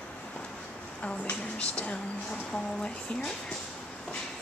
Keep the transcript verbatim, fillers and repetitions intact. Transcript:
Elevators down the hallway here.